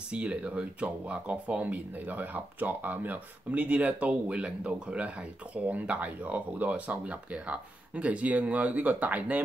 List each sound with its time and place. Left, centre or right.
0.1 s speech: centre